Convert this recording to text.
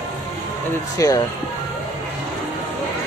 And it's here.